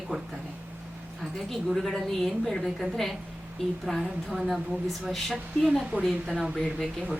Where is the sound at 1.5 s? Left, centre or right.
Centre.